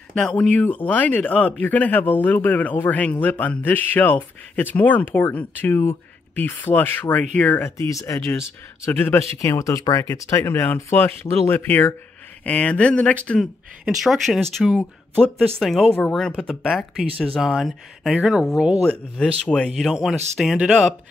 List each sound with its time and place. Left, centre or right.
0.1 s speech: centre
0.6 s speech: left
7.6 s speech: left
8.2 s speech: left
9.4 s speech: left
10.4 s speech: left
12.4 s speech: left
13.8 s speech: centre
19.1 s speech: centre
19.9 s speech: centre